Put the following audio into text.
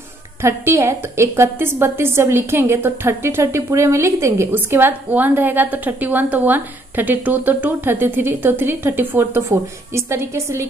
30 है तो 31 32 जब लिखेंगे तो 30 30 पूरे में लिख देंगे। उसके बाद 1 रहेगा तो 31 तो 1, 32 तो 2, 33 तो 3, 34 तो 4, इस तरीके से लिख।